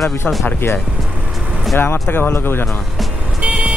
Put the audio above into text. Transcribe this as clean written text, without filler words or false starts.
বিশাল থার্কি হয়, এরা আমার থেকে ভালো কেউ জানে না।